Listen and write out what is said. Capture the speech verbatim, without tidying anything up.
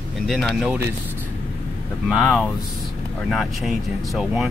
And then I noticed the miles are not changing. So one.